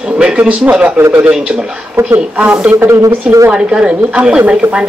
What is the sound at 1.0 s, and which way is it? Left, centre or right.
Speech, right.